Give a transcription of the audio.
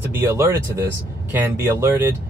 To be alerted to this can be alerted.